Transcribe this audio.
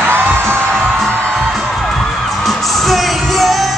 Say yeah!